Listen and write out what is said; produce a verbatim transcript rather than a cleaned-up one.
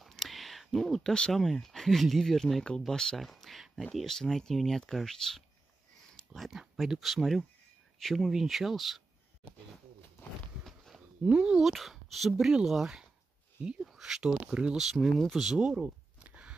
Ну, та самая ливерная колбаса. Надеюсь, она от нее не откажется. Ладно, пойду посмотрю, чем увенчался. Ну вот, забрела. И что открылось моему взору?